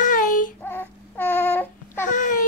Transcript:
Hi. Hi.